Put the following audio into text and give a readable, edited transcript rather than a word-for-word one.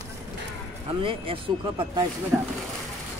हमने यह सूखा पत्ता इसमें डाल दिया।